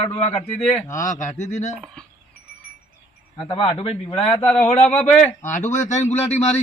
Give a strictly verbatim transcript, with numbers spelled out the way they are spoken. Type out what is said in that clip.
ડોળા કરતી હતી? હા, કાઢી હતી ને. અને તમારા આઢુભાઈ બીવડાયા હતા રહોડામાં ભાઈ? આટું ભાઈ ત્રણ ગુલાટી મારી.